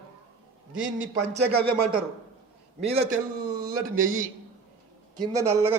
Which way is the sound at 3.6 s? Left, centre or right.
Centre.